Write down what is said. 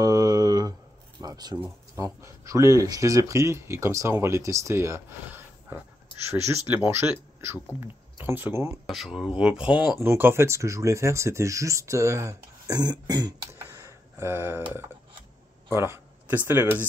Bah absolument. Non. Je les ai pris et comme ça on va les tester. Voilà. Je vais juste les brancher. Je vous coupe 30 secondes. Je reprends. Donc en fait, ce que je voulais faire, c'était juste voilà, tester les résistances.